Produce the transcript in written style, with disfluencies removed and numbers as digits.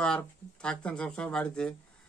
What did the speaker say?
আর থাকতেন সবসময় বাড়িতে।